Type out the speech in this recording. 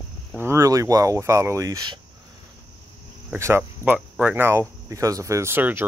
Really well without a leash. But right now, because of his surgery,